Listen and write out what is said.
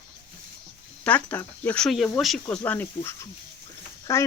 Так, якщо є воші, козла не пущу. Хай.